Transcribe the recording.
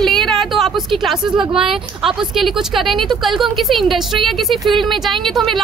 ले रहा है तो आप उसकी क्लासेस लगवाएं, आप उसके लिए कुछ करें, नहीं तो कल को हम किसी इंडस्ट्री या किसी फील्ड में जाएंगे तो हमें।